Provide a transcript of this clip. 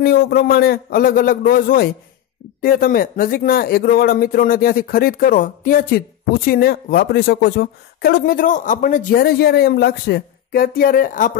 કંપનીઓ પ્રમાણે અલગ અલગ ડોઝ હોય તે તમે નજીકના એગ્રોવાળા મિત્રોને ત્યાંથી ખરીદ કરો, ત્યાંથી જ પૂછીને વાપરી શકો છો. ખેડૂત મિત્રો, આપણને જ્યારે જ્યારે એમ લાગશે કે અત્યારે આ